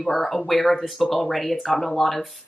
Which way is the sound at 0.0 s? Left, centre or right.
Centre.